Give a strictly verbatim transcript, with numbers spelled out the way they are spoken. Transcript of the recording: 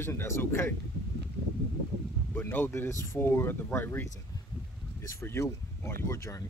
That's okay. But know that it's for the right reason. It's for you on your journey.